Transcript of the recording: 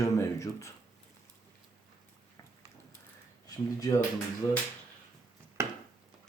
Mevcut. Şimdi cihazımızı